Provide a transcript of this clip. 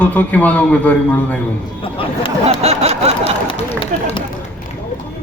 होतो की मला उमेदवारी मिळू नये म्हणून.